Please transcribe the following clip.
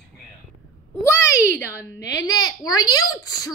Wait a minute, were you